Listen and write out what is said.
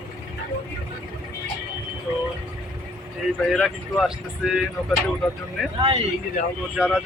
তো এই ভাইয়েরা কিন্তু আসতেছে নৌকাতে ওঠার জন্য। তো যারা।